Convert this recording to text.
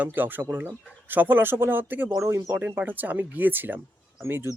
কি অসফল হলাম। সফল অসফল হওয়ার থেকে বড় ইম্পর্টেন্ট পার্ট হচ্ছে আমি গিয়েছিলাম, আমি যুদ্ধ।